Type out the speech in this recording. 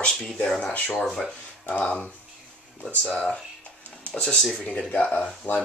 Speed there, I'm not sure, but let's just see if we can get a linebacker.